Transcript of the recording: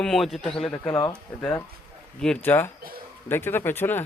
মসজিদটা খালি দেখে নাও, এটা গির্জা দেখতে তো পেছনে।